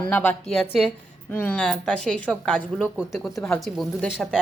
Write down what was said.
রান্না বাকি আছে। তা সেই সব কাজগুলো করতে করতে ভাবছি বন্ধুদের সাথে।